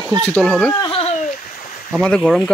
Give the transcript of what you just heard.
খুব শীতল হবে। আমাদের গরমকাল।